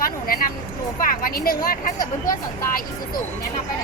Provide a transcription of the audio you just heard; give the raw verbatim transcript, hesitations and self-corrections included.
ก็หนูแนะนำหนูฝากไว้นิดนึงว่าถ้าเกิดเพื่อนๆสนใจอีซูซุแนะนำไปไหน